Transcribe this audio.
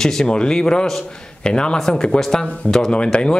Muchísimos libros en Amazon que cuestan 2,99,